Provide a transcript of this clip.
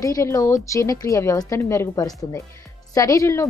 శరీరంలో జీర్ణక్రియ వ్యవస్థను మెరుగుపరుస్తుంది. శరీరంలో